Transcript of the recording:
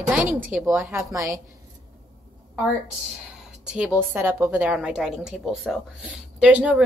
Dining table, I have my art table set up over there on my dining table, so there's no room.